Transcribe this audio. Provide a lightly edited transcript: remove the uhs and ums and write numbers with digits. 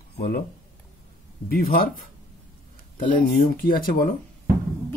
বলো, be verb. তাহলে নিয়ম কি আছে বলো?